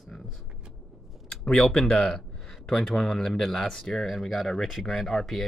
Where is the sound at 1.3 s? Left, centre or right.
Centre.